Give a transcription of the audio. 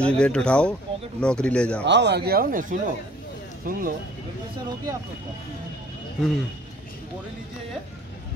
Wait उठाओ, नौकरी ले जाओ। आओ आगे आओ ना, सुनो सुन लो। सर हो गया आप लोग का? बोरी लीजिए ये।